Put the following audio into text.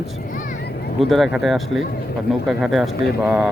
গুদারা ঘাটে আসলেই বা নৌকা ঘাটে আসলে বা